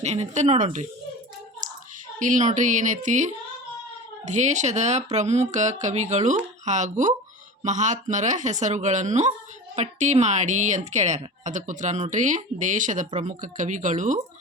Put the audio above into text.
ಏನಂತ ನೋಡೋಣ್ರಿ. ಇಲ್ಲಿ ನೋಡ್ರಿ, ಏನೈತಿ? ದೇಶದ ಪ್ರಮುಖ ಕವಿಗಳು ಹಾಗೂ ಮಹಾತ್ಮರ ಹೆಸರುಗಳನ್ನು ಪಟ್ಟಿ ಮಾಡಿ ಅಂತ ಕೇಳ್ಯಾರ. ಅದಕ್ಕೆ ಉತ್ತರ ನೋಡ್ರಿ, ದೇಶದ ಪ್ರಮುಖ ಕವಿಗಳು.